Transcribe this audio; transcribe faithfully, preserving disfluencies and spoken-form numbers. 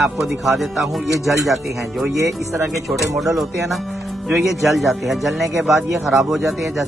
आपको दिखा देता हूँ, ये जल जाते हैं। जो ये इस तरह के छोटे मॉडल होते हैं ना, जो ये जल जाते हैं, जलने के बाद ये खराब हो जाते हैं। जैसे।